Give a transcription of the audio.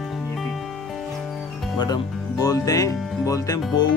But हम बोलते हैं।